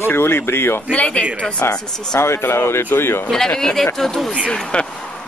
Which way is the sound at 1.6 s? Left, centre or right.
Left.